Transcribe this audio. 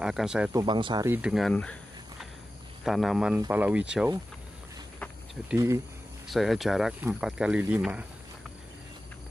Akan saya tumpang sari dengan tanaman palawija. Jadi saya jarak 4 kali 5.